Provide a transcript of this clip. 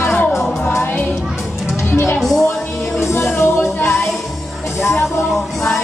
โลกไป มีแต่หัวที่เป็นเพื่อนรู้ใจ อย่าบอกใคร